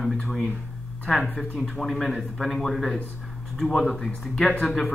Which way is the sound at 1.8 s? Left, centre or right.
Centre.